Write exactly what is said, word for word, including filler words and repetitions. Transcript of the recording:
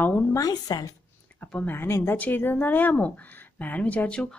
Myself. അപ്പോൾ മാൻ എന്താ ചെയ്തതെന്ന് അറിയാമോ? മാൻ വിചാരിച്ചു.